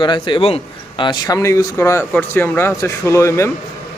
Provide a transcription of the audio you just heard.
করা হয়েছে এবং সামনে ইউজ করছি আমরা হচ্ছে 16 mm।